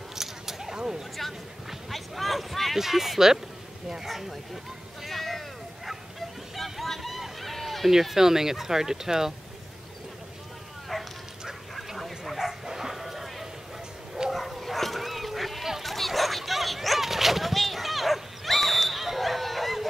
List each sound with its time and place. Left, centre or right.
0.1 s a sound: centre
1.9 s a sound: centre
2.8 s speech: centre
5.0 s a sound: centre
8.0 s speech: centre
10.9 s bow-wow: centre
12.4 s bow-wow: centre
14.3 s dog: centre
15.8 s bow-wow: centre